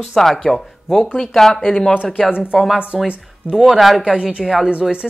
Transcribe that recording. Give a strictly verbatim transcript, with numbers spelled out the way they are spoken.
Saque, ó. Vou clicar, ele mostra aqui as informações do horário que a gente realizou esse